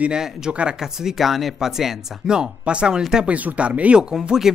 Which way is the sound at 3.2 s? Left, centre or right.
Right.